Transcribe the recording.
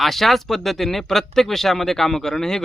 अशाच पद्धतीने प्रत्येक विषयामध्ये कामं करणं हे.